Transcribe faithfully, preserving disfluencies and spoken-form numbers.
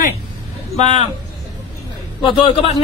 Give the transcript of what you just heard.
Và và rồi các bạn.